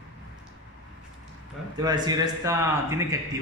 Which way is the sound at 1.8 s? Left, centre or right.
Centre.